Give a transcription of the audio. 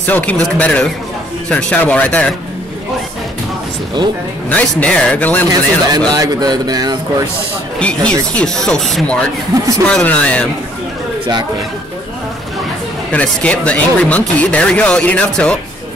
Still keeping this competitive. Starting Shadow Ball right there. Oh, nice nair. Gonna land the banana. The end lag with the banana, of course. He is so smart. Smarter than I am. Exactly. Gonna skip the angry monkey. There we go. Eating F tilt.